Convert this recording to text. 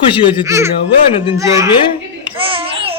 খুশি হয়েছে তুমি না বাবা নতুন চেয়ার পেয়ে?